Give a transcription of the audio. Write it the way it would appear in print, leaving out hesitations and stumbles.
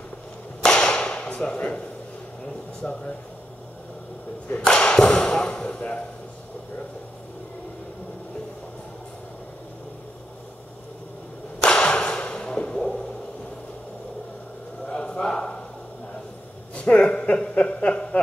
I suck, right? I suck, right? It's getting that just quicker, that's all. Should be fine. Well, fat? Nah.